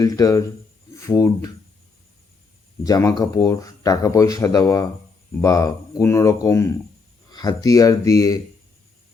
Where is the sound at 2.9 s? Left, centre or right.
Centre.